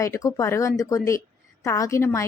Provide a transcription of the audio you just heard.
బయటకు పరుగందుకుంది. తాగిన.